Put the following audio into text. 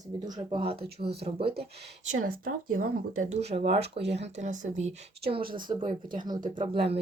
Собі дуже багато чого зробити, що насправді вам буде дуже важко тягнути на собі, що може за собою потягнути проблеми.